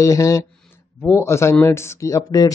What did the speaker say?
हैं वो असाइनमेंट्स की अपडेट्स।